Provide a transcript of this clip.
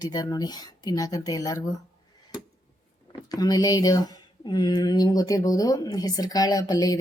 ಇಟ್ಟಿದ್ದಾರೆ ನೋಡಿ ತಿನ್ನಕಂತ ಎಲ್ಲರಿಗೂ. ಆಮೇಲೆ ಇದು ನಿಮ್ಗೆ ಗೊತ್ತಿರ್ಬೋದು, ಹೆಸರು ಕಾಳು ಪಲ್ಯ ಇದೆ.